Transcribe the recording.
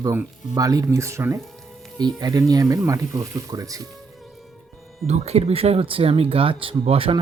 এবং বালির মিশ্রণে এই অ্যাডেনিয়ামের মাটি প্রস্তুত করেছি। দুঃখের বিষয় হচ্ছে আমি গাছ বসানো।